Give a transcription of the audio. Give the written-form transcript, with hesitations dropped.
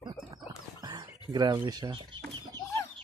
Grabe siya.